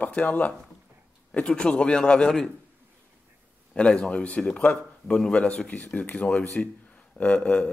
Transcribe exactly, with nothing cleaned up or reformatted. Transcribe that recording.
Appartient à Allah. Et toute chose reviendra vers lui. Et là, ils ont réussi l'épreuve. Bonne nouvelle à ceux qui, qui ont réussi. Euh, euh,